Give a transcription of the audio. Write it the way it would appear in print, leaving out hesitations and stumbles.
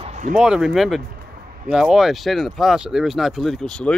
You might have remembered, you know, I have said in the past that there is no political solution.